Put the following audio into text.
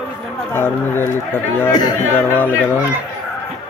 Army rally Katiyar Garhwal ground.